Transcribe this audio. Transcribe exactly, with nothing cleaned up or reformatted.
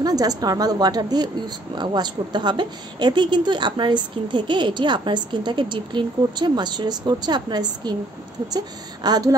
না, just normal water দিয়ে use wash করতে হবে। এতেই কিন্তু আপনার স্কিন থেকে এটি আপনার স্কিনটাকে ডিপ ক্লিন করছে, ময়শ্চারাইজ করছে, আপনার স্কিন হচ্ছে ধুলা।